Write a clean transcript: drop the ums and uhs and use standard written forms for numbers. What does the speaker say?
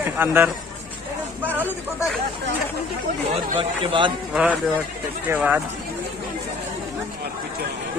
अंदर। बहुत वक्त के बाद। बहुत वक्त के बाद।